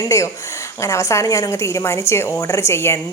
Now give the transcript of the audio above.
വേണ്ടയോ? അങ്ങനെ അവസാനം ഞാനങ്ങ് തീരുമാനിച്ച് ഓർഡർ ചെയ്യാൻ.